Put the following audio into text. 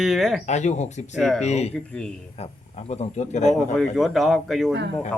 ไหม อายุ 64 ปี 64 ครับบ่ต้องจดก็ได้ บ่ บ่ได้จดดอกก็อยู่บ่เข